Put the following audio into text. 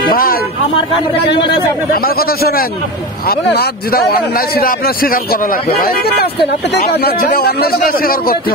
ভাই আমার কথা শোনেন, আপনার যেটা অন্যায় সেটা আপনার স্বীকার করা লাগবে ভাই। আপনার যেটা অন্যায় সেটা স্বীকার করতে।